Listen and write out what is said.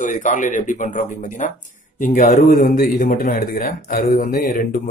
So இது calculate எப்படி பண்ணுறோம் அப்படின்னு பார்த்தீங்கன்னா, இங்கே 60 வந்து இது மட்டும் நான் எடுத்துக்கிறேன். 60 வந்து 2.